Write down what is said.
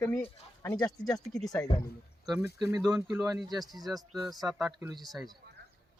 कमी आणि जास्तीत जास्त किती साईज आलेली? कमीत कमी 2 किलो आणि जास्तीत जास्त 7-8 किलोची साईज.